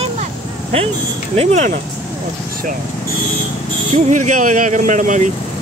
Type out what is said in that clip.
हैं? नहीं बुलाना? अच्छा, क्यों फिर क्या होएगा अगर मैडम आ गई?